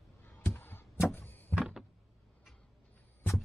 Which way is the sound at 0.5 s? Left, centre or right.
Left.